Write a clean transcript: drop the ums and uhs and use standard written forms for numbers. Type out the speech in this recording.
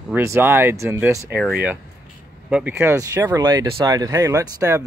resides in this area. But because Chevrolet decided, hey, let's stab